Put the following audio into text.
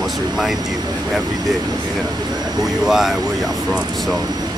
Must remind you every day, who you are and where you are from. So.